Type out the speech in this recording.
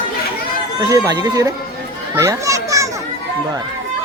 कशी आहे भाजी, कशी आहे रे भैया? बर.